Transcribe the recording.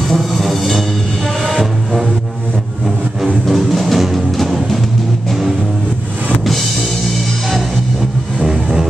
(no speech)